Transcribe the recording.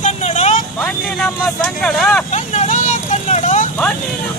ಕನ್ನಡ, ಬನ್ನಿ ನಮ್ಮ ಸಂಗಡ. ಕನ್ನಡ ಕನ್ನಡ, ಬನ್ನಿ.